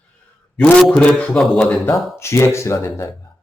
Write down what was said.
요 그래프가 뭐가 된다? gx가 된다 이거야.